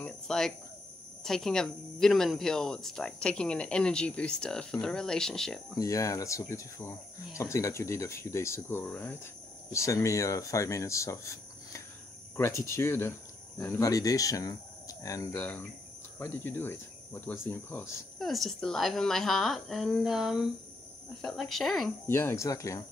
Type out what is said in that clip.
It's like taking a vitamin pill. It's like taking an energy booster for the relationship. Yeah, that's so beautiful. Yeah. Something that you did a few days ago, right? You sent me 5 minutes of gratitude and validation. And why did you do it? What was the impulse? It was just alive in my heart, and I felt like sharing. Yeah, exactly.